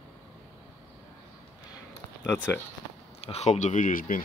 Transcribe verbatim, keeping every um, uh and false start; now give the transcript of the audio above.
That's it. I hope the video has been